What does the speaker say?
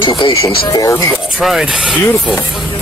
Two patients bear check. Tried. Beautiful.